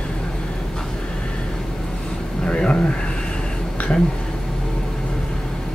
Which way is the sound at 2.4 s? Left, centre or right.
Left.